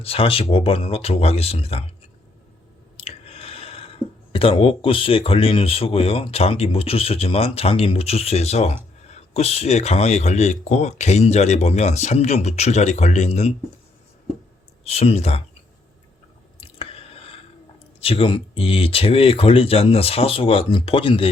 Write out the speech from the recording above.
45번으로 들고 가겠습니다. 일단 5끝수에 걸리는 수고요. 장기 무출수지만 장기 무출수에서 끝수에 강하게 걸려있고 개인 자리에 보면 3주 무출 자리 걸려있는 수입니다. 지금 이 제외에 걸리지 않는 사수가 포진되어.